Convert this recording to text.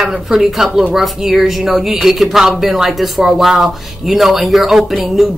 Having a pretty couple of rough years, you know, it could probably been like this for a while, you know, and you're opening new